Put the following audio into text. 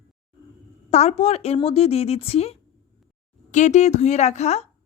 তারপর এর মধ্যে দিয়ে দিচ্ছি কেটে ধুয়ে রাখা।